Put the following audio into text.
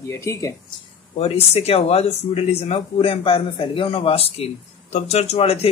दिया, ठीक है। और इससे क्या हुआ, जो फ्यूडलिज्म है वो पूरे एम्पायर में फैल गया on a vast scale. तो अब चर्च वाले थे।